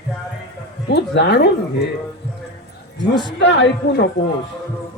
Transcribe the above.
तू जाणून घे, नुसतं ऐकू नकोस.